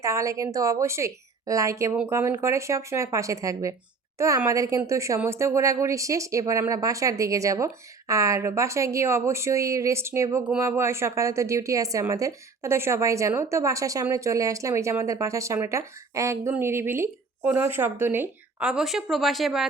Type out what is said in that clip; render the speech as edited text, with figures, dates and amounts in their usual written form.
তাহলে কিন্তু অবশ্যই লাইক এবং কমেন্ট করে সবসময় পাশে থাকবে। তো আমাদের কিন্তু সমস্ত ঘোরাঘুরি শেষ, এবার আমরা বাসার দিকে যাব। আর বাসায় গিয়ে অবশ্যই রেস্ট নেব, ঘুমাবো। আর সকালে তো ডিউটি আছে আমাদের, তা তো সবাই জানো। তো বাসার সামনে চলে আসলাম। এই যে আমাদের বাসার সামনেটা একদম নিরিবিলি, কোনো শব্দ নেই। অবশ্য প্রবাসে বা